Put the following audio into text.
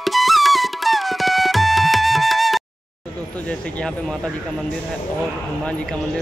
तो दोस्तों जैसे कि यहाँ पे माता जी का मंदिर है और हनुमान जी का मंदिर।